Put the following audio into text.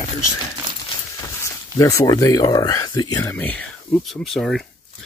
Therefore, they are the enemy. Oops, I'm sorry.